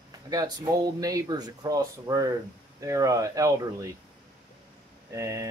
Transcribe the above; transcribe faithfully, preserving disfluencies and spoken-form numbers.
I got some old neighbors across the road. They're uh, elderly. And